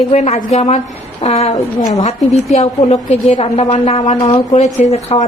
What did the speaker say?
দেখবেন আজকে আমার ভাতৃদ্বিতীয়া উপলক্ষে যে রান্নাবান্না আমার ননদ করেছে, খাওয়া।